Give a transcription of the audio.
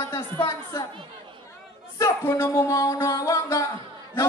A sponsor. Suck on the mama on no wanga. No.